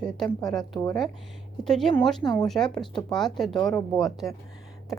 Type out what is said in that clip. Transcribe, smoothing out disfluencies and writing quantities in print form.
Температури, і тоді можна вже приступати до роботи. Так.